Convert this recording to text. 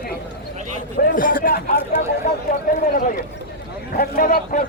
दोन गाड्या अर्धा गोटा शॉर्टकट गेला पाहिजे. खंडोबा.